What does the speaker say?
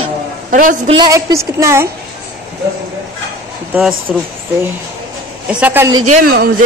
रसगुल्ला एक पीस कितना है? 10 रुपये। ऐसा कर लीजिए, मुझे।